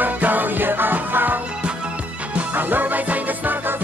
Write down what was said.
Snorkel je al gauw. Hallo, wij zijn de snorkels.